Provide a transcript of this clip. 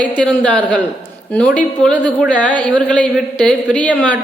வைத்திருந்தார்கள். நொடி பொழுது கூட இவர்களை விட்டு பிரிய.